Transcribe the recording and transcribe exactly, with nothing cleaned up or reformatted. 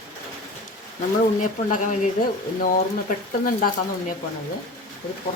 നമ്മൾ ഉണ്ണിയപ്പം ഉണ്ടാക്കാൻ വേണ്ടിയിട്ട് നോർമൽ പെട്ടെന്ന് ഉണ്ടാക്കാവുന്ന ഉണ്ണിയപ്പമാണത്. ഒരു.